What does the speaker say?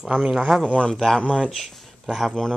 I mean, I haven't worn them that much, but I have worn them.